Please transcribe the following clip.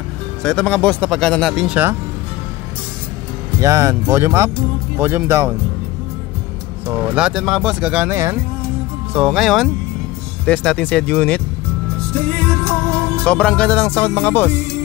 So ito mga boss, napagana natin siya. Yan, volume up, volume down. So lahat yan mga boss, gagana yan. So ngayon, test natin sa head unit. Sobrang ganda ng sound mga boss.